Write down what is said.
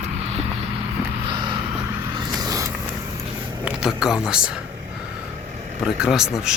Така у нас прекрасна.